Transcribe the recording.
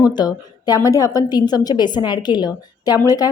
होतं, त्यामध्ये आपण 3 चमचे बेसन ॲड केलं, त्यामुळे काय.